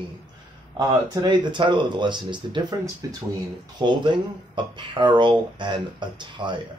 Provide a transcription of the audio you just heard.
Today, the title of the lesson is The Difference Between Clothing, Apparel, and Attire.